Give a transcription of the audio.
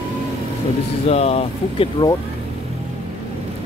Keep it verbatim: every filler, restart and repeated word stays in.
So this is a Phuket Road.